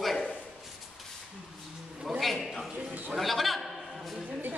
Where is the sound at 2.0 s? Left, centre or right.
Centre.